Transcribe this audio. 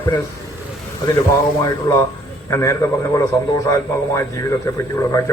Happiness, അതിന്റെ ഭാഗമായിട്ടുള്ള ഞാൻ നേരത്തെ പറഞ്ഞ പോലെ സന്തോഷാത്മകമായ ജീവിതത്തെ പറ്റിയുള്ള കാഴ്ച.